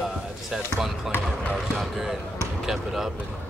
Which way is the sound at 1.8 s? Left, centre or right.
Centre.